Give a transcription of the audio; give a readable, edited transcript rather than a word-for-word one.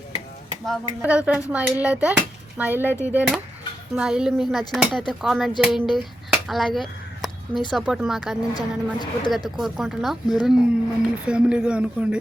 బాగుంది కదా ఫ్రెండ్స్ మా ఇల్లు అయితే ఇదేను. మా ఇల్లు మీకు నచ్చినట్టయితే కామెంట్ చేయండి. అలాగే మీ సపోర్ట్ మాకు అందించండి అని మనస్ఫూర్తిగా అయితే కోరుకుంటున్నాం. మీరు మమ్మల్ని ఫ్యామిలీగా అనుకోండి.